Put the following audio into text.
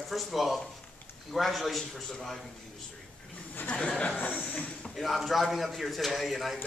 First of all, congratulations for surviving the industry. You know, I'm driving up here today and I've